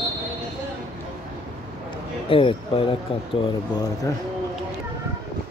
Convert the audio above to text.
Evet, bayrak kalktı bu arada.